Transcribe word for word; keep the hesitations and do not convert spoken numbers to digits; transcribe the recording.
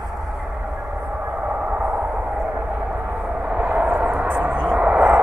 Von hier.